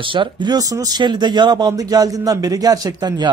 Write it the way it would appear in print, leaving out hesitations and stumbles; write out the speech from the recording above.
Biliyorsunuz Shelly'de yara bandı geldiğinden beri gerçekten ya.